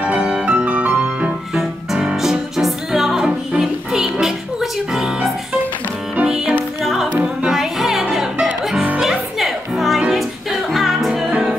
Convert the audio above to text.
Don't you just love me in pink, would you please? Maybe a flower for my hair, no, no, yes, no, violet, though out of